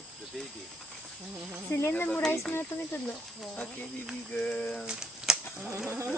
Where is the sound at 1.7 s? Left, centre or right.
Left.